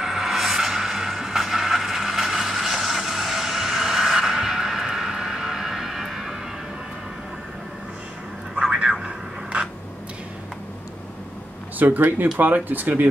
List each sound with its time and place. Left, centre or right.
0.0 s vehicle: centre
9.0 s a sound: right
11.8 s speech: right